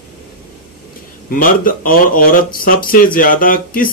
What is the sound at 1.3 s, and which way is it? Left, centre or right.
Speech, left.